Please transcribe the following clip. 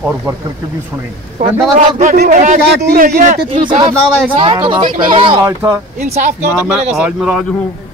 और वर्कर की भी सुनेंगे। रंधावा साहब, क्या टीम के नेतृत्व में कोई बदलाव आएगा? ना पहले नाराज था, इंसाफ ना मैं आज नाराज हूँ।